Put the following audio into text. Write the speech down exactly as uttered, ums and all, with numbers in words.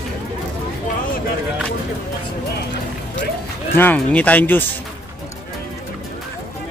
Nga, hingi tayong juice.